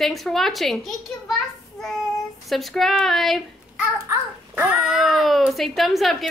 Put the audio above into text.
Thanks for watching. Subscribe. Oh, say thumbs up. Give